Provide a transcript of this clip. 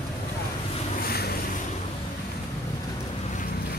(no speech)